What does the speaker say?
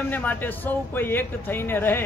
એમને માટે સૌ કોઈ એક થઈને રહે.